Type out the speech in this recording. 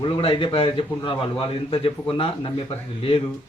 ఊళ్ళో కూడా ఇదే చెప్పుకుంటున్నారు వాళ్ళు. వాళ్ళు ఎంత చెప్పుకున్నా నమ్మే పరిస్థితి లేదు.